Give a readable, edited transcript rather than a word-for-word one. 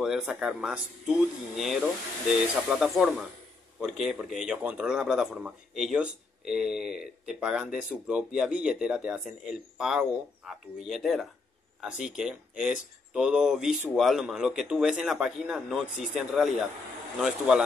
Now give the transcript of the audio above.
Poder sacar más tu dinero de esa plataforma. ¿Por qué? Porque ellos controlan la plataforma. Ellos te pagan de su propia billetera, te hacen el pago a tu billetera. Así que es todo visual nomás. Lo que tú ves en la página no existe en realidad. No es tu balance.